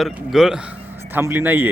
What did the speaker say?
तर गळ थांबली नाही आहे.